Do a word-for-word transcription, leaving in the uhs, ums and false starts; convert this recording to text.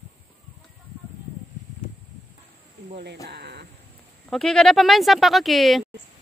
Boleh lah. Oke, kada pemain sampah kaki.